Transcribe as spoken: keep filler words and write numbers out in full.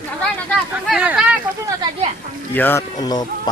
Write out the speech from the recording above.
ইয়াত অলপ।